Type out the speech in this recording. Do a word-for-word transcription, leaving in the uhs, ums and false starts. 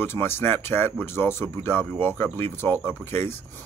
Go to my Snapchat, which is also Budabi Walker. I believe it's all uppercase.